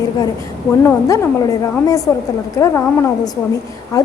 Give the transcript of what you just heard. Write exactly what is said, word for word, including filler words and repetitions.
பண்ணியிருக்காரு. ஒன்று வந்து நம்மளுடைய ராமேஸ்வரத்தில் இருக்கிற ராமநாத சுவாமி. அது.